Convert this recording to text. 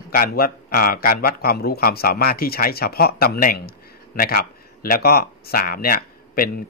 การวัดความรู้ความสามารถที่ใช้เฉพาะตำแหน่งนะครับ แล้วก็3เนี่ยเป็น